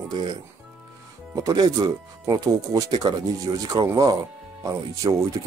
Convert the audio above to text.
で、まあ、とりあえず、この投稿してから24時間は、一応置いとき